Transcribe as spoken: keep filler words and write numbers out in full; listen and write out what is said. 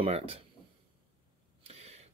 Mat.